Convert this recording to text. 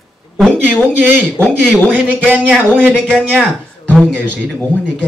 Uống gì, uống gì, uống gì, uống Heineken nha, uống Heineken nha. Thôi nghệ sĩ đừng uống Heineken.